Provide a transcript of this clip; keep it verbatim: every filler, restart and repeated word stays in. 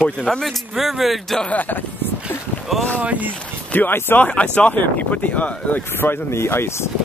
I'm experimenting, dumbass. Oh, he's... Dude, I saw I saw him. He put the uh, like fries on the ice.